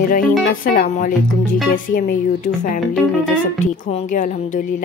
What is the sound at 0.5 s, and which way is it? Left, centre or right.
A woman's voice, left.